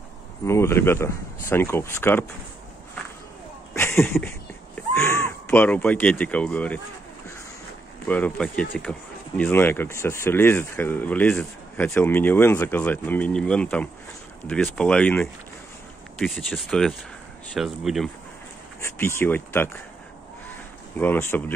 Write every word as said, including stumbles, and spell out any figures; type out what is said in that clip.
Ну вот, ребята, Саньков скарб. Пару пакетиков, говорит. Пару пакетиков. Не знаю, как сейчас все лезет, влезет. Хотел минивэн заказать, но минивэн там две с половиной тысячи стоит. Сейчас будем впихивать так. Главное, чтобы